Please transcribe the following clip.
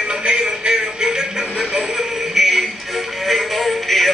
Golden Gate.